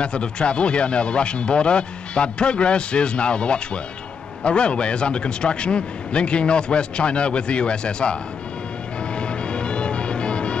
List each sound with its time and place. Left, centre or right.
0.0 s speech: left
9.1 s music: left